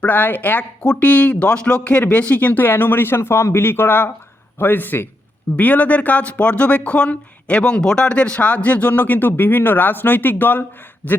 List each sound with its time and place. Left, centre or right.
0.0 s speech: left